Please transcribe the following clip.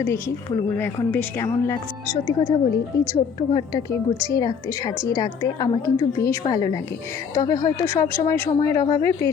দেখি ফুলগুলো এখন বেশ কেমন লাগছে। সত্যি কথা বলি, এই ছোট্ট ঘরটাকে গুছিয়ে রাখতে, সাজিয়ে রাখতে আমার কিন্তু বেশ ভালো লাগে। তবে হয়তো সব সময় সময়ের অভাবে।